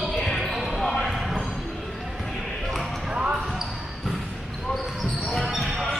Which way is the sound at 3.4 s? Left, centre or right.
Centre.